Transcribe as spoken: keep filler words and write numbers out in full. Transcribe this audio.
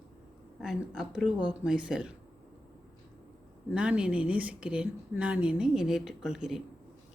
and approve of myself. நான் என்னை நேசிக்கிறேன். நான் என்னை ஏற்றுக்கொள்கிறேன்.